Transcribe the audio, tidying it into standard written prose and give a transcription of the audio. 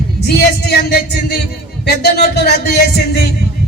GST అని తెచ్చింది, పెద్ద నోట్లు రద్దు చేసింది.